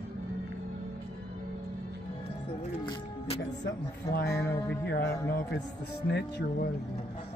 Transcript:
Got something flying over here. I don't know if it's the snitch or what it is.